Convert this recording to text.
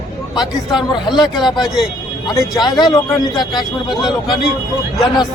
पाकिस्तानवर हल्ला केला पाहिजे आणि ज्या ज्या लोकांनी, त्या काश्मीरमधल्या लोकांनी यांना.